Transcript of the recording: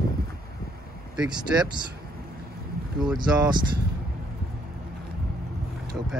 Big steps, dual exhaust, tow.